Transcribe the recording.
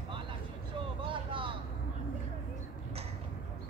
Balla Ciccio, balla!